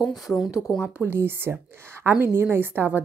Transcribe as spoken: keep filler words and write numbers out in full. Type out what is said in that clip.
Confronto com a polícia. A menina estava.